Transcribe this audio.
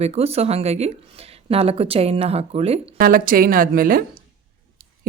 So ಹಾಗಾಗಿ 4 ಚೈನ್ನ ಹಾಕ್ಕೊಳ್ಳಿ. 4 chain ಆದಮೇಲೆ.